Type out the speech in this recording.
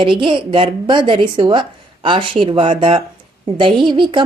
ಗರ್ಭ ಧರಿಸುವ ಆಶೀರ್ವಾದ, ದೈವಿಕ.